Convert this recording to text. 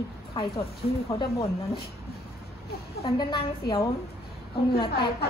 ใครจดชื่อเขาจะบ่นนะ ฉันก็นั่งเสียวเหงื่อแตก